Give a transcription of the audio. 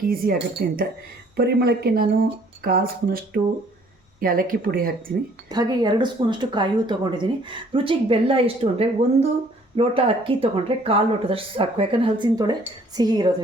Easy ಆಗುತ್ತೆ ಅಂತ. ಪರಿಮಳಕ್ಕೆ ನಾನು 1/4 ಸ್ಪೂನಷ್ಟು ಏಲಕ್ಕಿ ಪುಡಿ ಹಾಕ್ತೀನಿ. ಹಾಗೆ 2 ಸ್ಪೂನಷ್ಟು ಕಾಯಿ ತೊಗೊಂಡಿದ್ದೀನಿ. ರುಚಿಗೆ ಬೆಲ್ಲ ಎಷ್ಟು ಅಂದರೆ 1 ಲೋಟ ಅಕ್ಕಿ ತೊಗೊಂಡ್ರೆ 1/4 ಲೋಟದಷ್ಟು ಸಾಕು, ಯಾಕಂದರೆ ಹಲಸಿನ ತೊಳೆ ಸಿಹಿ ಇರೋದ್ರಿಂದ.